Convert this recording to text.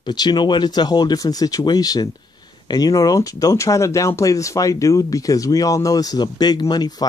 But you know what? It's a whole different situation. And you know, don't try to downplay this fight, dude, because we all know this is a big money fight.